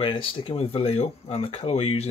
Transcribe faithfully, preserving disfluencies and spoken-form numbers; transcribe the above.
We're sticking with Vallejo, and the colour we're using